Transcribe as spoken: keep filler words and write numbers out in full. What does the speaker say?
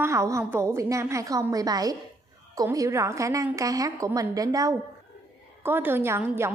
Hoa hậu Hoàn vũ Việt Nam hai không một bảy cũng hiểu rõ khả năng ca hát của mình đến đâu. Cô thừa nhận giọng.